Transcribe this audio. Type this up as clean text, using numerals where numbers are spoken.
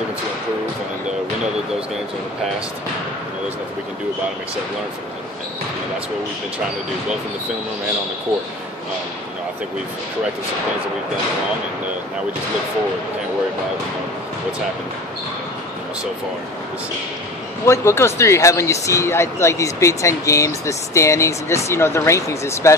Looking to improve, and we know that those games are in the past. There's nothing we can do about them except learn from them. And that's what we've been trying to do, both in the film room and on the court. I think we've corrected some things that we've done wrong, and now we just look forward. We can't worry about what's happened so far this season. What goes through your head when you see like these Big Ten games, the standings, and just the rankings especially?